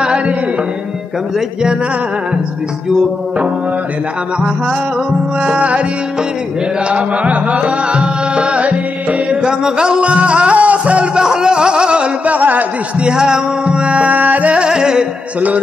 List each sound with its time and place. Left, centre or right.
0.0 s music: right
5.4 s music: right
6.9 s music: right
11.1 s music: centre
12.3 s a sound: right
13.0 s music: centre
13.8 s music: right
14.6 s music: centre